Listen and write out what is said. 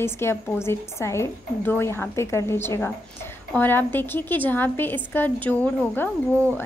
इसके opposite side 2 यहाँ पे कर लीजिएगा। और आप देखिए कि जहाँ पे इसका जोड़ होगा वो